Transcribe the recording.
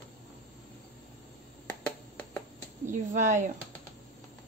E vai, ó.